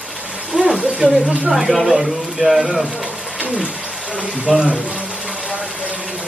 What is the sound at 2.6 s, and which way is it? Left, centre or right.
Speech, centre.